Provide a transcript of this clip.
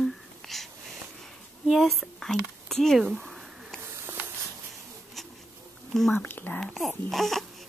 Yes, I do. Mommy loves you.